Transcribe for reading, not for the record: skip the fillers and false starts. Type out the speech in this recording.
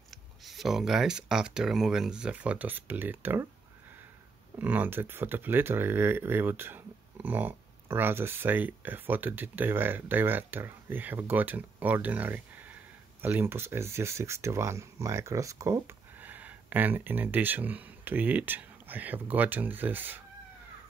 So guys, after removing the photosplitter, not that photosplitter, we would more rather say a photo diverter, we have got an ordinary Olympus SZ61 microscope, and in addition to it I have gotten this